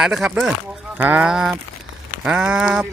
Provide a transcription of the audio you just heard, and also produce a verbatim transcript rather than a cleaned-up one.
ายนะครับเด้อครับ ครับ